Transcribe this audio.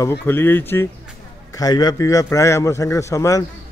ସବୁ ଖୋଲିଯାଇଛି। ଖାଇବା ପିଇବା ପ୍ରାୟ ଆମ ସାଙ୍ଗରେ ସମାନ।